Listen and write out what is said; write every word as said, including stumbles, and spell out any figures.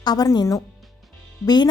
അവർ നിന്നു. വീണ.